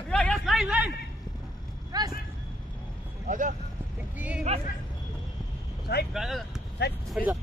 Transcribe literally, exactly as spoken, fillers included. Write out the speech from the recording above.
Yes, line, line.